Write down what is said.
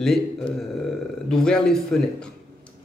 d'ouvrir les fenêtres.